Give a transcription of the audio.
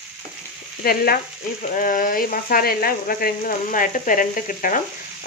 ഇതെല്ലാം ഈ മസാലയെല്ലാം ഉരുളക്കിഴങ്ങിന് നന്നായിട്ട് പുരണ്ട് കിട്ടണം.